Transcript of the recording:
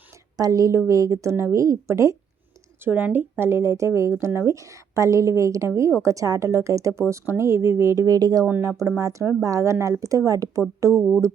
పల్లీలు వేగుతున్నవి ఇప్పుడే చూడండి, పల్లీలు అయితే వేగుతున్నవి. పల్లీలు వేగినవి ఒక చాటలోకి అయితే పోసుకొని ఇవి వేడివేడిగా ఉన్నప్పుడు మాత్రమే బాగా నలిపితే వాటి పొట్టు.